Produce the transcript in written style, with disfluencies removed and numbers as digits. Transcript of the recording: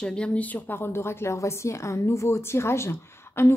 Bienvenue sur Parole d'Oracle. Alors voici un nouveau tirage.